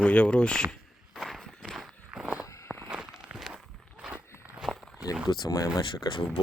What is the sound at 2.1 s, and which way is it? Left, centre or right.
Walk, right.